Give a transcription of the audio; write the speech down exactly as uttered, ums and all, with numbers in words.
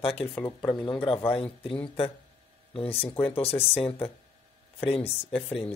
Tá? Que ele falou para mim não gravar em trinta, não, em cinquenta ou sessenta frames, é frames.